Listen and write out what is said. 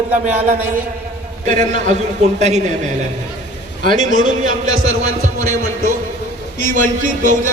मिळाला नाहीये, शेतकऱ्यांना अजून कोणताही न्याय मिळाला नाही. आणि म्हणून मी आपल्या सर्वांसमोर हे म्हणतो की वंचित बहुजन.